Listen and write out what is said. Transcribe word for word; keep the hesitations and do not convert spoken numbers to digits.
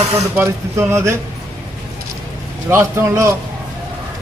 పరిస్థితి ఉన్నది రాష్ట్రంలో.